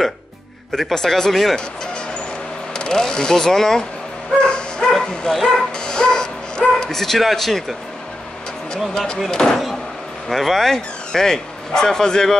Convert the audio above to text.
Vai ter que passar gasolina. Não tô zoando, não. Vai pintar ele? E se tirar a tinta? Vocês vão andar com ele assim? Mas vai. Hein? O que você vai fazer agora?